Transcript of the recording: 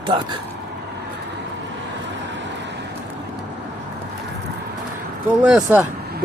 Так. Колеса.